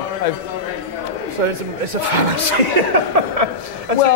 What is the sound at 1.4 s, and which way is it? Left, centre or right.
Speech, right.